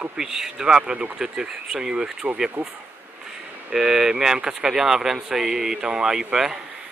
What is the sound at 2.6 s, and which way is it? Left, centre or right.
Speech, right.